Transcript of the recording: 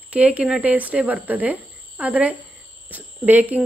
ಕೇಕಿನ ಟೇಸ್ಟೇ ಬರ್ತದೆ. ಆದರೆ ಬೇಕಿಂಗ್.